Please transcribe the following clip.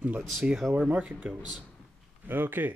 And let's see how our market goes. Okay.